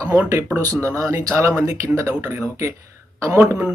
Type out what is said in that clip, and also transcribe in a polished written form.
Amount ఎప్పుడు వస్తుందన్నా అని చాలా మంది కింద డౌట్ అడిగారు. Okay, amount.